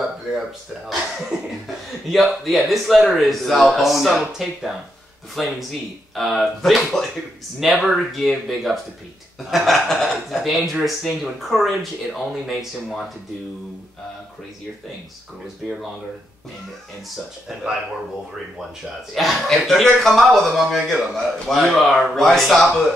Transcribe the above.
Big ups to Al. Yep, yeah, this letter is a subtle takedown. The Flaming Z. Never give big ups to Pete. It's a dangerous thing to encourage. It only makes him want to do crazier things. Grow his beard longer and such. And buy more Wolverine one-shots. Yeah. If they're going to come out with them, I'm going to get them. Why stop?